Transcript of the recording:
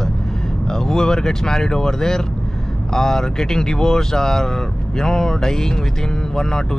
Whoever gets married over there are getting divorced or, you know, dying within 1 or 2